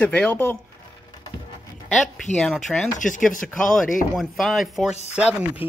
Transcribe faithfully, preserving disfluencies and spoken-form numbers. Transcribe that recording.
Available at Piano Trends. Just give us a call at eight one five, four seven P.